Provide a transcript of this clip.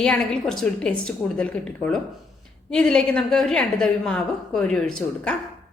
നെയ്യാണെങ്കിൽ കുറച്ചുകൂടി ടേസ്റ്റ് കൂടുതൽ കിട്ടിക്കോളും. ഇനി ഇതിലേക്ക് നമുക്ക് ഒരു 2 തവി മാവ് കോരി ഒഴിച്ചു കൊടുക്കാം.